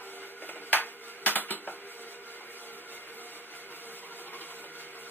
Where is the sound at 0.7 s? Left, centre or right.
Left.